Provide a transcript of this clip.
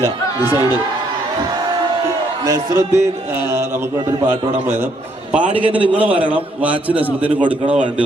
ഈ സൈഡ് നസറുദ്ദീൻ നമുക്ക് വേണ്ടി ഒരു പാട്ട് പാടാൻ പോയത്. പാടി കഴിഞ്ഞ് നിങ്ങൾ പറയണം വാച്ച് നസറുദ്ദീന് കൊടുക്കണോ വേണ്ടി.